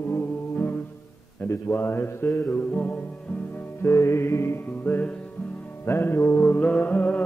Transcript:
And his wife said, I won't take less than your love.